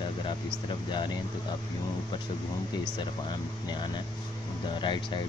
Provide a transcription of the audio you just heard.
अगर आप इस तरफ जा रहे हैं तो आप यूँ ऊपर से घूम के इस तरफ आपने आना है। Right side.